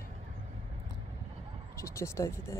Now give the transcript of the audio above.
Which is just over there.